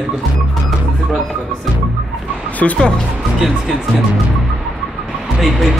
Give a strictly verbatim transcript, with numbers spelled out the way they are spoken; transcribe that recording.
Si uspeo? Sken, sken, sken. Ej, ej.